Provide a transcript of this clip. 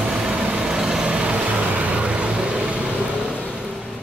(no speech)